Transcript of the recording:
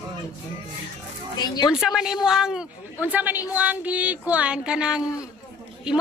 Unsa man imo ang gikuan kanang?